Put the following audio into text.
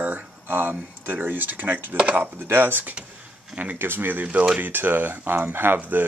That are used to connect to the top of the desk, and it gives me the ability to have the